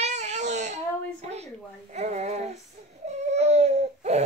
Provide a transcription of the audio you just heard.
I always wondered why you left us.